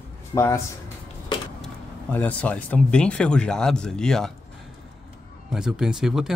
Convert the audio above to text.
Mas, olha só, eles estão bem enferrujados ali, ó. Mas eu pensei, vou tentar.